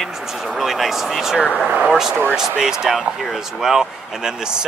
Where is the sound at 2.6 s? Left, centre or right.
Centre.